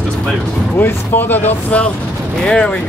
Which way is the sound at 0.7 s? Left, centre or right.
Left.